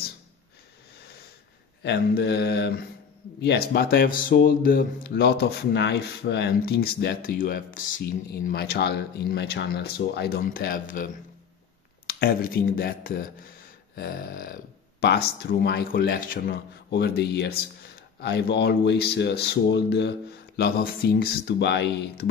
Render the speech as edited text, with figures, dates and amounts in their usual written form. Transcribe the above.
And yes, but I have sold a lot of knife and things that you have seen in my channel, so I don't have everything that passed through my collection over the years. I've always sold a lot of things to buy.